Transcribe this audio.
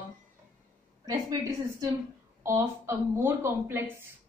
respiratory system of a more complex.